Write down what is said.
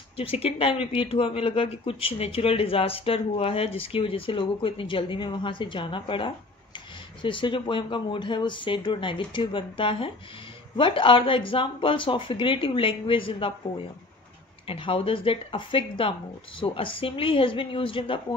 जब second time repeat हुआ, हमें लगा कि कुछ नेचुरल डिजास्टर हुआ है जिसकी वजह से लोगों को इतनी जल्दी में वहाँ से जाना पड़ा। सो इससे जो पोएम का मूड है वो सैड और नेगेटिव बनता है। What are the examples of figurative language in the poem and how does that affect the mood? So a simile has been used in the poem.